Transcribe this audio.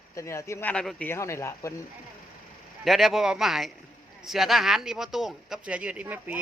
แต่นี่ล่ะทีมงานนักดนตรีเฮานี่ล่ะเพิ่น เดี๋ยวผมเอามาให้ เสื้อทหารอีพ่อตุ้งกับเสื้อยืดอีแม่ปี